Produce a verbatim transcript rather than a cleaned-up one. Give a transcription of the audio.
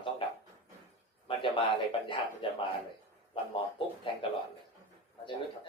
ต้องดับ มันจะมาเลยปัญญามันจะมาเลย มันมองปุ๊บแทงตลอดเลย มันจะนึก